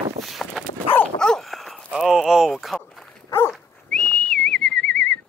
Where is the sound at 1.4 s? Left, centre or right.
Centre.